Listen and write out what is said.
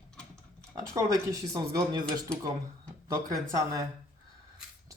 Aczkolwiek jeśli są zgodnie ze sztuką dokręcane,